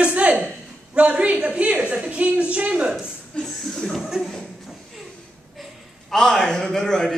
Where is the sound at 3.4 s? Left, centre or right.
Centre.